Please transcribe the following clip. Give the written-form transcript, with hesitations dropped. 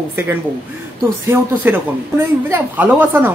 Second বউ, তো সেও তো সেরকমই। মানে ভালোবাসা না।